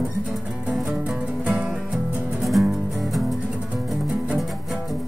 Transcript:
(no speech)